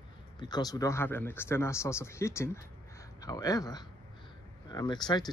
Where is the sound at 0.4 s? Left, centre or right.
Centre.